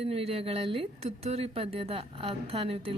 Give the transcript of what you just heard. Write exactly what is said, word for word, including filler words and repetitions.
ವಿಡಿಯೋಗಳಲ್ಲಿ ತುತ್ತೂರಿ ಪದ್ಯದ ಅರ್ಥ ನೀವು.